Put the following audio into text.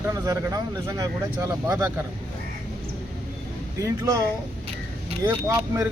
ఘటన జరగడం నిజంగా కూడా చాలా బాధాకరం. దీంట్లో ఏ పాప.